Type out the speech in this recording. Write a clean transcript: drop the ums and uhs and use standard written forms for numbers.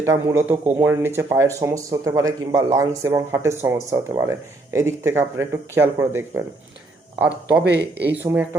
এটা মূলত কোমরের নিচে পায়ের সমস্যা হতে পারে কিংবা লাংস এবং হার্টের সমস্যা হতে পারে। এদিক থেকে আপনারা একটু খেয়াল করে দেখবেন। আর তবে এই সময় একটা